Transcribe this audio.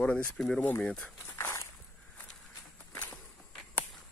Agora nesse primeiro momento.